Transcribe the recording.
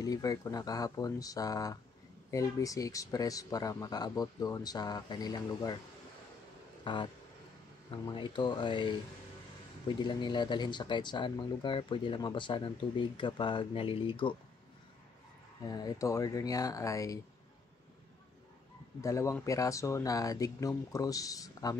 Deliver ko na kahapon sa LBC Express para makaabot doon sa kanilang lugar. At ang mga ito ay pwede lang nila dalhin sa kahit saan mang lugar, pwede lang mabasa ng tubig kapag naliligo. Ito order niya ay dalawang piraso na Dignum Cruz.